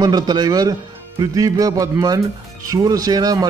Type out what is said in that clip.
மன்ற தலைவர் பிரதீப பத்மன், சூரசேன.